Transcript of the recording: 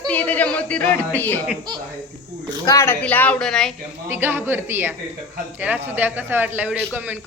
ती त्याच्यामुळे ती रडतीये. काढा, तिला आवड नाही, ती घाबरती या. तर असू द्या, कसा वाटला व्हिडिओ कमेंट.